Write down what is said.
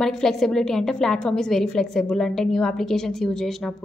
మనకి ఫ్లెక్సిబిలిటీ అంటే platform is very flexible, అంటే new applications use చేసినప్పుడు.